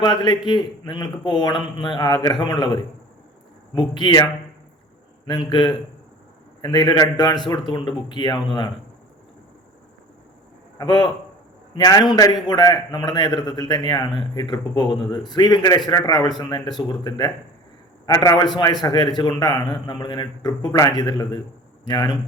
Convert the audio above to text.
ഹൈദരാബാദിലേക്ക് നിങ്ങൾക്ക് പോകണം എന്ന് ആഗ്രഹമുള്ളവർ ബുക്ക് ചെയ്യാം. നിങ്ങൾക്ക് എന്തെങ്കിലും ഒരു അഡ്വാൻസ് കൊടുത്തുകൊണ്ട് ബുക്ക് ചെയ്യാവുന്നതാണ്. അപ്പോൾ ഞാനും ഉണ്ടായിരിക്കും കൂടെ. നമ്മുടെ നേതൃത്വത്തിൽ തന്നെയാണ് ഈ ട്രിപ്പ് പോകുന്നത്. ശ്രീ വെങ്കടേശ്വര ട്രാവൽസ് എന്ന എന്റെ സുഹൃത്തിന്റെ ആ ട്രാവൽസുമായി സഹകരിച്ചുകൊണ്ടാണ് നമ്മളിങ്ങനെ ട്രിപ്പ് പ്ലാൻ ചെയ്തിട്ടുള്ളത്. ഞാനും.